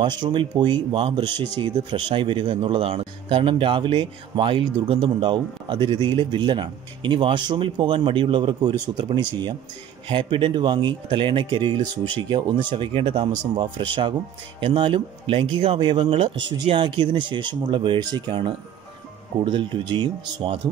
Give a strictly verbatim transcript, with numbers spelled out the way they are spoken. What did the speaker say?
വാഷ്റൂമിൽ പോയി വാ ബ്രഷ് ചെയ്ത് ഫ്രഷായി വരിക എന്നുള്ളതാണ്. കാരണം രാവിലെ വായിൽ ദുർഗന്ധമുണ്ടാവും, അത് രതിയിലെ വില്ലനാണ്. ഇനി വാഷ്റൂമിൽ പോകാൻ മടിയുള്ളവർക്ക് ഒരു സൂത്രപ്പണി ചെയ്യാം. ഹാപ്പിഡൻറ്റ് വാങ്ങി തലയണയ്ക്കരികിൽ സൂക്ഷിക്കുക. ഒന്ന് ചവയ്ക്കേണ്ട താമസം വാ ഫ്രഷാകും. എന്നാലും ലൈംഗികാവയവങ്ങൾ ശുചിയാക്കിയതിന് ശേഷമുള്ള വേഴ്ചയ്ക്കാണ് കൂടുതൽ രുചിയും സ്വാദും.